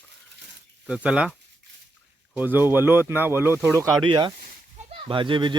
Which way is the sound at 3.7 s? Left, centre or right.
Right.